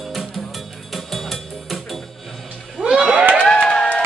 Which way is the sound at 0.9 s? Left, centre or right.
Centre.